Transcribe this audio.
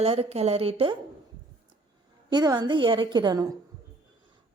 கிளறிட்டு இதை வந்து இறக்கிடணும்.